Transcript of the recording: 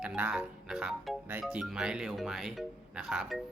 กันได้นะครับ ได้จริงไหมเร็วไหมนะครับ